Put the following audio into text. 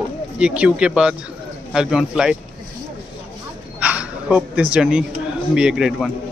ये Q के बाद I'll be on flight. Hope this journey be a great one.